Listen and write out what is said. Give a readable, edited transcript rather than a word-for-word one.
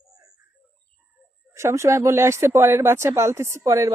সবসময় বলে আসছে পরের বাচ্চা পালতেছি, পরের।